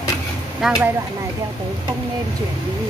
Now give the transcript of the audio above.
Đang giai đoạn này theo tớ không nên chuyển cái gì.